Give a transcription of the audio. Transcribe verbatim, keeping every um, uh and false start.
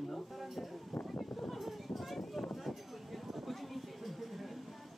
こっち見て。